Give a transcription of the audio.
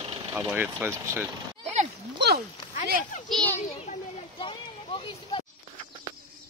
Aber jetzt weiß ich Bescheid.